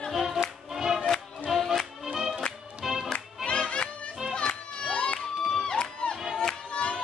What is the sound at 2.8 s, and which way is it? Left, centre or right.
Music, centre.